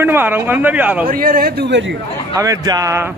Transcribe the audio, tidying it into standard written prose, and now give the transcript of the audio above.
Minute में आ रहा हूँ, अंदर ही आ रहा हूँ। और ये रहे दुबे जी। अबे जा।